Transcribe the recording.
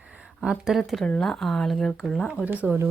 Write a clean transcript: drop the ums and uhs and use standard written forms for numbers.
അത്തരത്തിലുള്ള ആളുകൾക്കുള്ള ഒരു